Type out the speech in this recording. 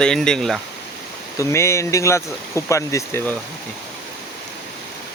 एंडिंगला तो मे एंडिंगलाच खूप पाणी दिसते बघा.